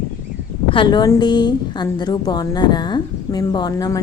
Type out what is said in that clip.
Hello అండి, అందరూ బాగున్నారా? మేము బాగున్నామండి.